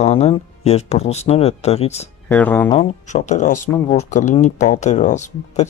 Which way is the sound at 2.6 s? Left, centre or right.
Left.